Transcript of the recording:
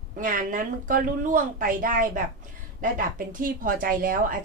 งานนั้นก็ลุล่วงไปได้แบบระดับเป็นที่พอใจแล้ว